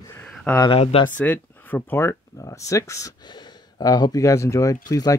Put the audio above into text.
That's it for part 6. I hope you guys enjoyed. Please like.